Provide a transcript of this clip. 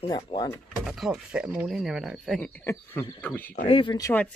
That one. I can't fit them all in there, I don't think. Of course you can. I even tried to